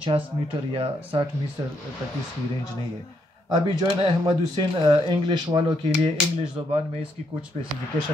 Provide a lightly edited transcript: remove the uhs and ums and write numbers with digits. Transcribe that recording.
50 metre या 60 metre तक इसकी रेंज नहीं है। अभी जो है ना अहमद हुसैन इंग्लिश वालों के लिए इंग्लिश ज़ुबान में इसकी कुछ स्पेसिफिकेशन।